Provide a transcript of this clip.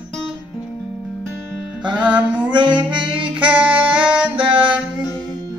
I'm rake and I.